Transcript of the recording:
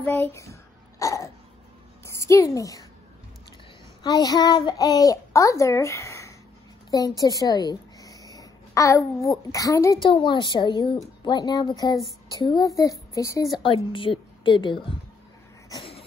A, excuse me. I have a other thing to show you. I kind of don't want to show you right now because two of the fishes are doo-doo.